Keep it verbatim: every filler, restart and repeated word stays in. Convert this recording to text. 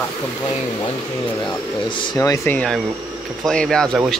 Not complaining one thing about this. The only thing I'm complaining about is I wish